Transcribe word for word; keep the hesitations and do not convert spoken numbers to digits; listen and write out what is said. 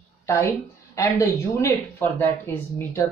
Time, and the unit for that is meter.